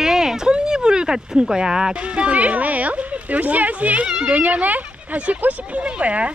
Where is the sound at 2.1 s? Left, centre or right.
Right.